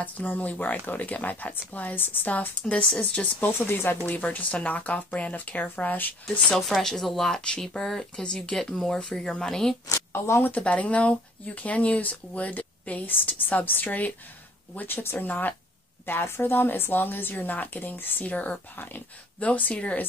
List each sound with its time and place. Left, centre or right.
0.0 s speech: left
2.6 s speech: centre
3.5 s a woman's voice: left
4.1 s speech: left
6.2 s speech: centre
9.8 s a woman's voice: left
10.6 s speech: left
16.1 s a woman's voice: left
18.2 s speech: left